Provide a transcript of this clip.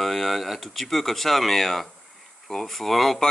Un tout petit peu comme ça, mais faut vraiment pas.